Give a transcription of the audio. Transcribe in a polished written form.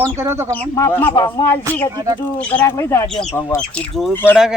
Phone કર્યો તો come on. માપમાં ભાવમાં આલશી કે કીધું ગ્રાહક લઈ જાજે એમ. પણ વસ્તુ જોવી પડે કે.